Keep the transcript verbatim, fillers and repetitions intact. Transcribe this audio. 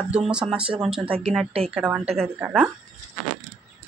దుమ్ము సమస్య కొంచెం తగ్గినట్టే ఇక్కడ వంటగది కాడ.